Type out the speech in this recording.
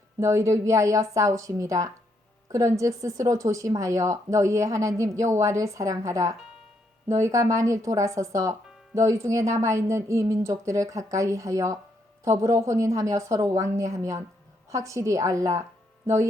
너희를 위하여 싸우심이라. 그런즉 스스로 조심하여 너희의 하나님 여호와를 사랑하라. 너희가 만일 돌아서서 너희 중에 남아있는 이 민족들을 가까이하여 더불어 혼인하며 서로 왕래하면 확실히 알라. 너희